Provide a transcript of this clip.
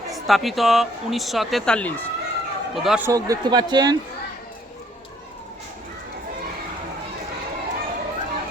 স্থাপিত 1943। তো দর্শক দেখতে পাচ্ছেন।